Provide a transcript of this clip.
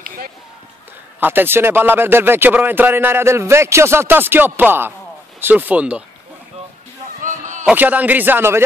Attenzione, palla per Del Vecchio, prova a entrare in area Del Vecchio, salta Schioppa sul fondo. Occhio ad Angrisano, vediamo.